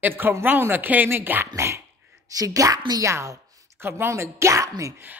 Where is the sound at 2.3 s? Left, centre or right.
Right.